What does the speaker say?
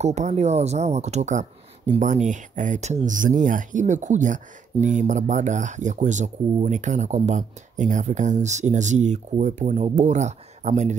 Kwa upande wa wazawa kutoka nyumbani Tanzania, imekuja ni mara baada ya kuweza kuonekana kwamba Young Africans inazidi kuwepo na ubora ama.